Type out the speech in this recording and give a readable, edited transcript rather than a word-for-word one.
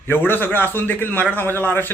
एवढं सगळं असून देखील मराठा समाजाला आरक्षण.